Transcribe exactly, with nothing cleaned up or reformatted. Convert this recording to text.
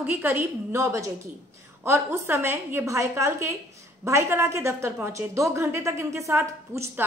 होगी करीब नौ बजे की और उस समय ये भाईकाल के भाईकला के दफ्तर पहुंचे। दो घंटे तक इनके साथ पूछताछ।